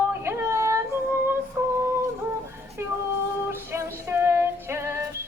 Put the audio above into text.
Twojego wschodu już się świecie.